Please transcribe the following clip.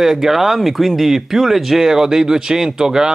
Grammi, quindi più leggero dei 200 grammi.